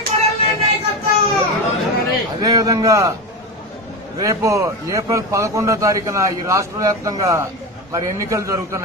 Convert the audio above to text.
అదేవిధంగా రేపు ఏప్రిల్ 11వ తారీఖున ఈ రాష్ట్ర వ్యాప్తంగా మరి ఎన్నికలు జరుగుతున్నాయి.